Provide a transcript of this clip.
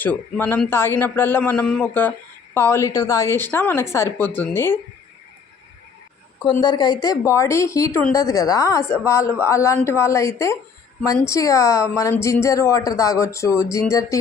మనం తాగినప్పుడల్లా మనం ఒక పావు లీటర్ తాగేసినా మనకు సరిపోతుంది. కొందరికైతే బాడీ హీట్ ఉండదు కదా, వాళ్ళు అలాంటి వాళ్ళు అయితే మంచిగా మనం జింజర్ వాటర్ తాగొచ్చు, జింజర్ టీ.